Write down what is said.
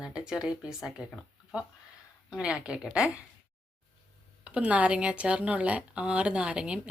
എന്നിട്ട് ചെറിയ പീസാക്കി വെക്കണം. അപ്പോൾ അങ്ങനെ ആക്കി വെക്കട്ടെ. അപ്പം നാരങ്ങാച്ചാറിനുള്ള 6 നാരങ്ങയും.